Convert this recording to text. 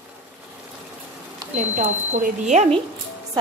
ফ্লেমটা অফ করে দিয়ে আমি।